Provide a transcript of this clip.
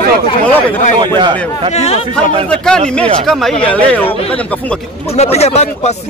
Morocco ikataka kwenda leo. Haiwezekani mechi kama hii ya leo mkaja mkafungwa. Tunapiga back pass.